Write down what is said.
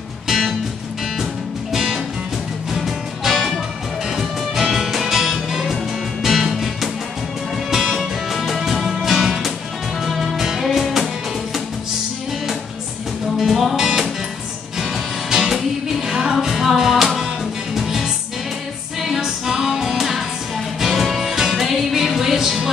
If you said take a walk, I'd say, baby, how far? If you said sing a song, I'd say, baby, which way?